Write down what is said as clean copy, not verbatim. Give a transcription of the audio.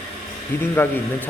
비린각이 있는.